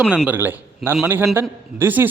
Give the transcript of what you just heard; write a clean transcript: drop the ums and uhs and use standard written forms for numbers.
நண்பர்களே, நான் Manikandan. This is